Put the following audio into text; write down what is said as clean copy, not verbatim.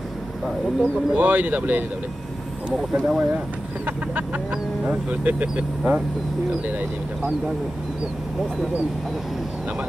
Tak, ini Oh, ini tak boleh, ini tak boleh. Mau pakai dawai ya? Ha? Tak boleh lah ini macam. Lambat.